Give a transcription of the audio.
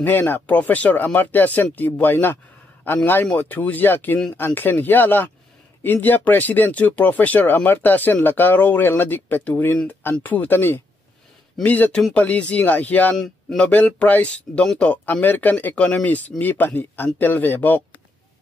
Hnena Professor Amartya Sen tih buaina an ngaimawh thu ziakin an thlen hial a. India President chu Professor Amartya Sen laka rorelna dik pe turin an phut a ni. Mi 304 zingah hian Nobel Prize dawng tawh American economist mi pahnih an tel ve bawk.